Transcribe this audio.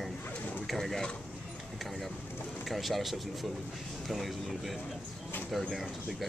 We kind of shot ourselves in the foot with penalties a little bit on third down. I think that.